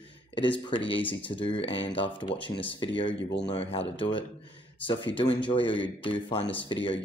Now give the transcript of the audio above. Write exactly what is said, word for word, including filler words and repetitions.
It is pretty easy to do, and after watching this video you will know how to do it. So if you do enjoy or you do find this video